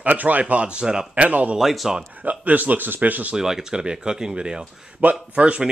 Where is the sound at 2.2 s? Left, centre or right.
Right.